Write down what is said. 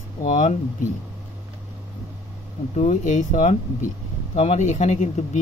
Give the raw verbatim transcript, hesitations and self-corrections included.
one B two H one B তো আমার এখানে কিন্তু বি।